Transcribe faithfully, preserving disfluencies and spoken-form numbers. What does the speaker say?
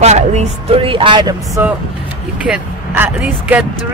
At least three items, so you can at least get three.